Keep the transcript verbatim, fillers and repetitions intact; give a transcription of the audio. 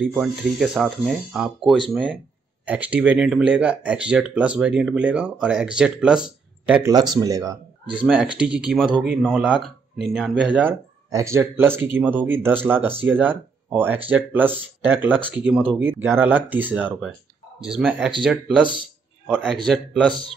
Three point three के साथ में आपको इसमें x T variant मिलेगा, x Z plus variant मिलेगा और x Z plus tech lux मिलेगा, जिसमें एक्स टी की कीमत होगी नौ लाख निन्यानवे हज़ार, x Z plus की कीमत होगी दस लाख अस्सी हज़ार और x Z plus tech lux की कीमत होगी ग्यारह लाख तीस हज़ार रुपये, जिसमें x Z plus और x Z plus.